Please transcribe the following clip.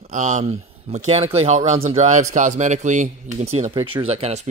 Mechanically, how it runs and drives, cosmetically, you can see in the pictures that kind of speaks.